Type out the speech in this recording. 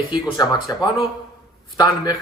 Έχει 20 αμάξια πάνω, φτάνει μέχρι.